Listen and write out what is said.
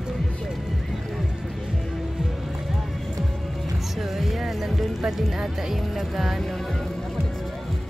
So, ayan, nandun pa din ata yung nag-ano.